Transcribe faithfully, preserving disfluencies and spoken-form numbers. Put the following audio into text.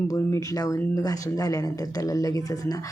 लिंबू मीठ लावून घासून झाल्यानंतर त्याला लगेचच ना.